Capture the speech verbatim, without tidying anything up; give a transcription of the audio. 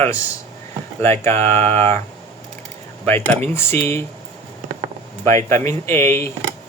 Like uh, vitamin C, vitamin A,